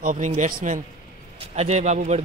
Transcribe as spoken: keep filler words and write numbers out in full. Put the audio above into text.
Opening batsman Ajay बाबू बड़।